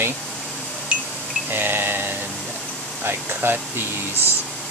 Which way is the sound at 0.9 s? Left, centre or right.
Right.